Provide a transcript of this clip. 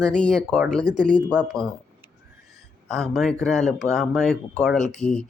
ఈ కోడలికి తెలియదు పాపం. ఆ అమాయకురాలు, అమాయకు కోడలికి.